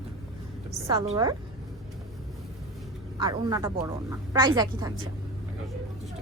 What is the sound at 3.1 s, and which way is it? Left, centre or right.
A woman's voice, centre.